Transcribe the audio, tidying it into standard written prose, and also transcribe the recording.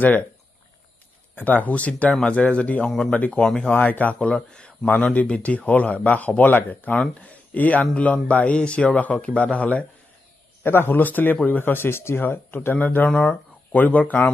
এটা সুচিন্তাৰ মাজেৰে যদি অংগনবাদী কৰ্মী সহায়িকাসকলৰ মাননি বৃদ্ধি হ'ল হয় বা হ'ব লাগে, কাৰণ এই আন্দোলন বা এই চিঞৰ বাখৰ কিবা এটা হ'লে এটা হুলস্থুলীয়া পৰিৱেশৰ সৃষ্টি হয়। তো তেনেধৰণৰ কৰিবৰ কাৰণ।